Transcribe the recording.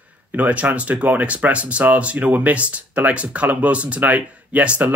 You know, a chance to go out and express themselves. You know, we missed the likes of Callum Wilson tonight. Yes, the